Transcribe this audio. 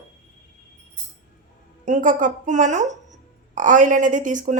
ఇంకో కప్పు మనం ఆయిల్ అనేది తీసుకున్నాం.